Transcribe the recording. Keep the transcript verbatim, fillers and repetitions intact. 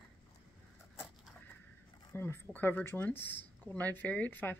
One of my full coverage ones. Golden Eyed Fairy at five.